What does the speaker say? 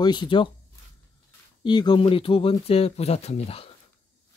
보이시죠? 이 건물이 두 번째 부자터입니다.